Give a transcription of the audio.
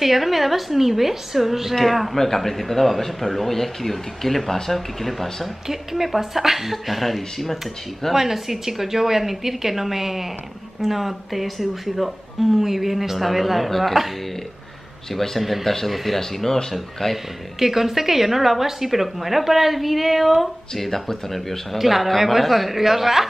Que ya no me dabas ni besos, o sea. Es que, hombre, que al principio daba besos, pero luego ya es que digo, ¿qué le pasa? ¿Qué le pasa? ¿Qué me pasa? Está rarísima esta chica. Bueno, sí, chicos, yo voy a admitir que no te he seducido muy bien esta vez, la verdad. Es que si vais a intentar seducir así, no os seduzcáis, porque... Que conste que yo no lo hago así, pero como era para el video... Sí, te has puesto nerviosa, ¿no? Claro, me he puesto nerviosa.